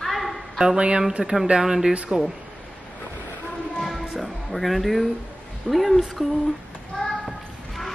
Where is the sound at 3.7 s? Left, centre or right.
Centre.